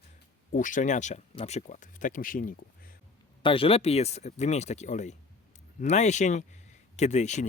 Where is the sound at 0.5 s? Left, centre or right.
Left.